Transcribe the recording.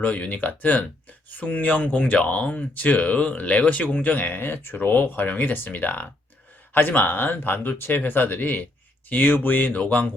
유닛 같은 숙련 공정, 즉 레거시 공정에 주로 활용이 됐습니다. 하지만 반도체 회사들이 DUV 노광